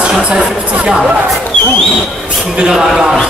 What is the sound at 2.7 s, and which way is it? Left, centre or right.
Speech, centre.